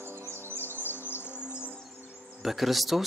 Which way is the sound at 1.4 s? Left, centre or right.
Right.